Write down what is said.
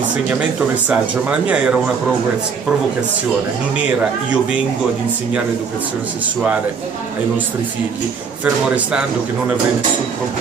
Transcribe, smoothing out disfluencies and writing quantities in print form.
Insegnamento messaggio, ma la mia era una provocazione, non era io vengo ad insegnare l'educazione sessuale ai vostri figli, fermo restando che non avrei nessun problema.